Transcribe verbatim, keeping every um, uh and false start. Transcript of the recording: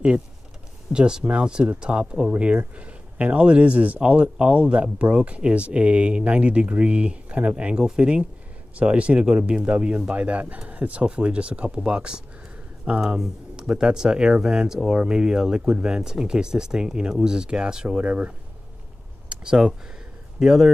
It just mounts to the top over here, and all it is is all, all that broke is a ninety degree kind of angle fitting. So I just need to go to B M W and buy that. It's hopefully just a couple bucks. Um, but that's an air vent or maybe a liquid vent in case this thing, you know, oozes gas or whatever. So the other